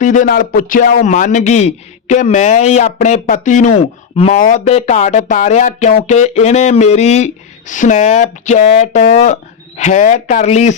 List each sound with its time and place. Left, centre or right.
0.0 s speech: left